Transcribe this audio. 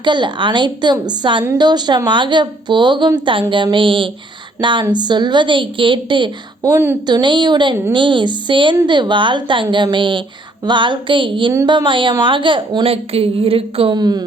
அனைத்தும் சந்தோஷமாக போகும் தங்கமே. நான் சொல்வதை கேட்டு உன் துணையுடன் நீ சேர்ந்து வாழ் தங்கமே. வாழ்க்கை இன்பமயமாக உனக்கு இருக்கும்.